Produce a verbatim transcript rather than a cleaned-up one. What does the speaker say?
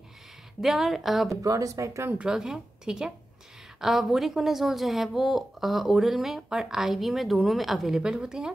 They are broad spectrum drug है, ठीक है। वोरिकोनाजोल जो है वो ओरल में और आईवी में दोनों में अवेलेबल होते हैं।